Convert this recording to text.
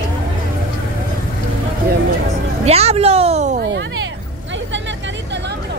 ¡Diablo! Ahí está el mercadito, el hombro.